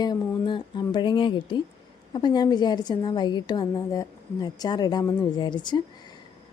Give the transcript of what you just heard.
3 അമ്പഴങ്ങ കിട്ടി. അപ്പം ഞാൻ വിചാരിച്ചെന്നാൽ വൈകിട്ട് വന്നത് അച്ചാറിടാമെന്ന് വിചാരിച്ച്.